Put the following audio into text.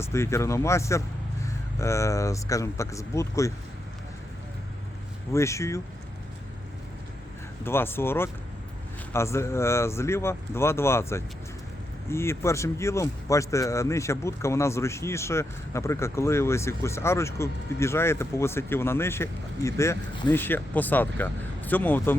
Стоїть Renault Master, скажімо так, з будкою вищою 2,40, а зліва 2,20. І першим ділом, бачите, нижча будка, вона зручніше. Наприклад, коли ви якусь арочку під'їжджаєте по висоті, вона нижче, йде нижча посадка. В цьому автомобілі.